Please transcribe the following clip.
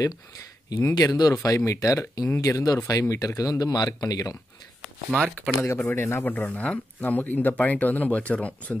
இங்கேருந்து ஒரு 5 மீட்டர், இங்கேருந்து ஒரு 5 மீட்டருக்கு வந்து மார்க் பண்ணிக்கிறோம். மார்க் பண்ணதுக்கப்புறமேட்டு என்ன பண்ணுறோன்னா, நமக்கு இந்த பாயிண்ட் வந்து நம்ம வச்சிடுறோம். ஸோ.